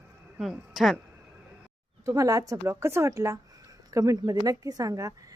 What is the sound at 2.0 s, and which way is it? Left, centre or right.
A woman's voice, right.